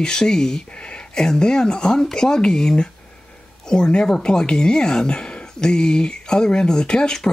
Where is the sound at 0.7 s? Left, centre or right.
Left.